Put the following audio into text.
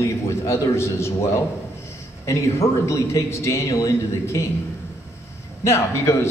With others as well. And he hurriedly takes Daniel into the king. Now, he goes,